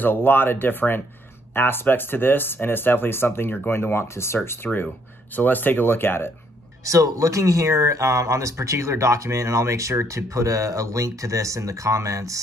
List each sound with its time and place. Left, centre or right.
0.0 s speech: left
4.6 s speech: centre
5.3 s speech: left
6.8 s speech: right